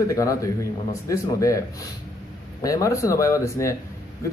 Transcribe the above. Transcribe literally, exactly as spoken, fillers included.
てかなというふうに思います。ですので、えー、マルスの場合はですね、具